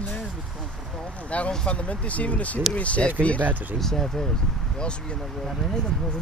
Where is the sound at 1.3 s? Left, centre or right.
Left.